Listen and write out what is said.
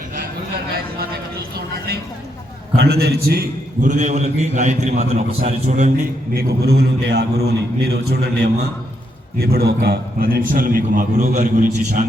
గురుగారు గాయత్రి మాత చూస్తూ ఉండండి. కళ్ళు తెరిచి గురుదేవులకి గాయత్రి మాతను ఒకసారి చూడండి. మీకు గురువులుంటే ఆ గురువుని మీరు చూడండి అమ్మా. ఇప్పుడు ఒక 10 నిమిషాలు మీకు మా గురువు గారి గురించి శాంతి.